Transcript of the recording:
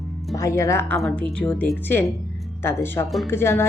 ভাইয়ারা আমার ভিডিও দেখছেন তাদের সকলকে জানাই।